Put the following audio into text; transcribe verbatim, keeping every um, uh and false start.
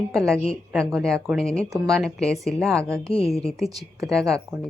ಸಿಂಪಲ್ಲಾಗಿ ರಂಗೋಲಿ ಹಾಕ್ಕೊಂಡಿದ್ದೀನಿ. ತುಂಬಾ ಪ್ಲೇಸ್ ಇಲ್ಲ, ಹಾಗಾಗಿ ಈ ರೀತಿ ಚಿಕ್ಕದಾಗಿ ಹಾಕ್ಕೊಂಡಿದ್ದೀನಿ.